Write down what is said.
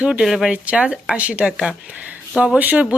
Delivery charge 80 টাকা। তো অবশ্যই।